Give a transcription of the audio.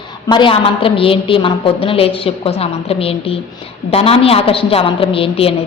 మరి ఆ మంత్రం ఏంటి, మనం పొద్దున లేచి చెప్పుకోవాల్సిన ఆ మంత్రం ఏంటి, ధనాన్ని ఆకర్షించే ఆ మంత్రం ఏంటి అనేది.